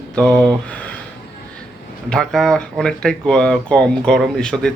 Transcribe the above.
তো ঢাকা অনেকটাই কম গরম, ঈশ্বরদীর।